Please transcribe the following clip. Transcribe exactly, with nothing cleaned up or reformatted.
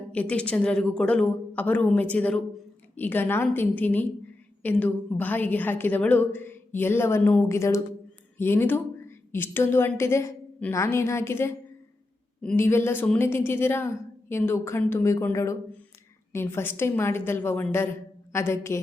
ಯತೀಶ್ಚಂದ್ರರಿಗೂ ಕೊಡಲು ಅವರೂ ಮೆಚ್ಚಿದರು. ಈಗ ನಾನು ತಿಂತೀನಿ ಎಂದು ಬಾಯಿಗೆ ಹಾಕಿದವಳು ಎಲ್ಲವನ್ನೂ ಉಗಿದಳು. ಏನಿದು ಇಷ್ಟೊಂದು ಅಂಟಿದೆ, ನಾನೇನು ಹಾಕಿದೆ, ನೀವೆಲ್ಲ ಸುಮ್ಮನೆ ತಿಂತಿದ್ದೀರಾ ಎಂದು ಕಣ್ ತುಂಬಿಕೊಂಡಳು. ನೀನು ಫಸ್ಟ್ ಟೈಮ್ ಮಾಡಿದ್ದಲ್ವ ವಂಡರ್, ಅದಕ್ಕೆ.